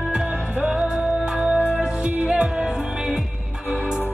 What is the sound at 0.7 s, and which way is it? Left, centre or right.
Music, centre.